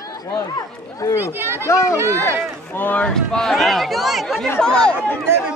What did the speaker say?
1, 2, 3, 4, 5. What are you doing? Put your phone.